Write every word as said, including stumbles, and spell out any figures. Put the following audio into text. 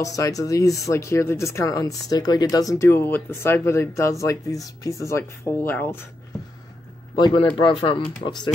Sides of these, like here, they just kind of unstick. Like it doesn't do it with the side, but it does like these pieces like fold out. Like when I brought it from upstairs.